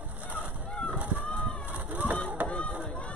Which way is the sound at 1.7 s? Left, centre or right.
Right.